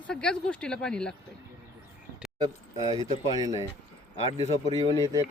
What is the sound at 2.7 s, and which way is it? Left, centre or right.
Speech, centre.